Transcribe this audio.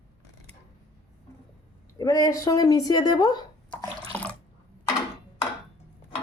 এবারে এর সঙ্গে মিশিয়ে দেব।